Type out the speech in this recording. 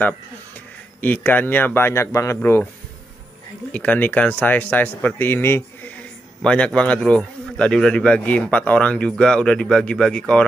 Ikannya banyak banget bro. Ikan-ikan size-size seperti ini banyak banget bro. Tadi udah dibagi 4 orang juga, udah dibagi-bagi ke orang.